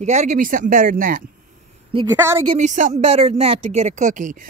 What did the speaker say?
You got to give me something better than that. You got to give me something better than that to get a cookie.